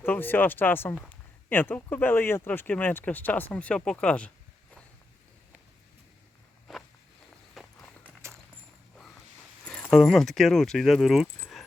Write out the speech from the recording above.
То все з часом. Ні, то в кобили є трошки мечка, з часом все покаже. Але воно таке руче, йде до рук.